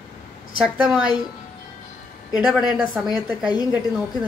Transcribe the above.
ശക്തമായി ഇടപെടേണ്ട സമയത്ത് കയ്യും കെട്ടി നോക്കി.